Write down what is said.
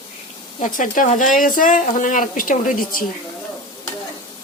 এক সাইডটা ভাজা হয়ে গেছে, এখন আমি আরেক পিসটা উল্টে দিচ্ছি।